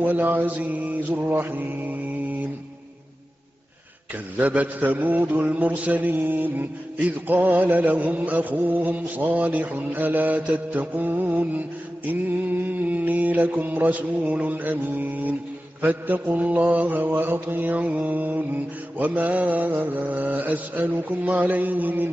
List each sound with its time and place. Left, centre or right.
0.0 s mantra: right
4.4 s mantra: right